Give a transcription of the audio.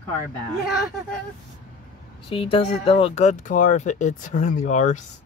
Car back. Yes. She doesn't know a good car if it hits her in the arse.